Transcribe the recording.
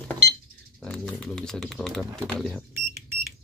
Nah, ini belum bisa diprogram, kita lihat.